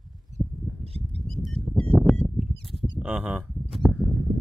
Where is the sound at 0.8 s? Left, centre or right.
Right.